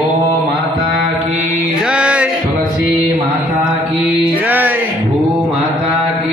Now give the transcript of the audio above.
మాతా key జై, తులసి మాతా key జై, భూ మాతా.